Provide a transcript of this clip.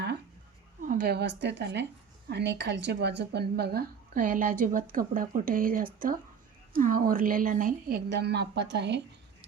व्यवस्थित आलं आहे. आणि खालची बाजू पण बघा, याला अजिबात कपडा कुठेही जास्त उरलेला नाही, एकदम मापात आहे.